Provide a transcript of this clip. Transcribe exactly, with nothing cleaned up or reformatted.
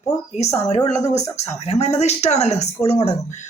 അപ്പോൾ ഈ സമരമുള്ള ദിവസം, സമരം എന്നത് ഇഷ്ടമാണല്ലോ, സ്കൂൾ മുടങ്ങും.